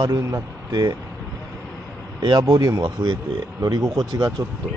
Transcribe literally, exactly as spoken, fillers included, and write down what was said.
丸になって、エアボリュームが増えて、乗り心地がちょっと。